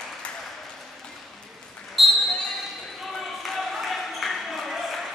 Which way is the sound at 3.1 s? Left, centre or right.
Centre.